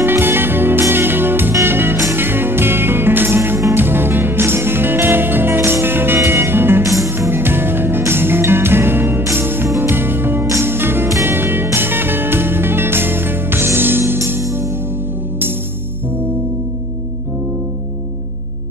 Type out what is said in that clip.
(no speech)